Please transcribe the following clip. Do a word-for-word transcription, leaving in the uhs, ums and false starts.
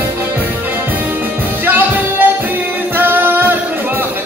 شعب الذي زال كل واحد.